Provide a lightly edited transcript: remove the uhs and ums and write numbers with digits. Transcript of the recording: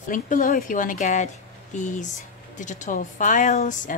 Link below if you want to get these digital files.